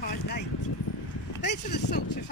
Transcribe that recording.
Quite late. These are the sort of